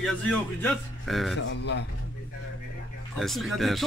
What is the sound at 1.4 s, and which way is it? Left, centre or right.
Speech, left.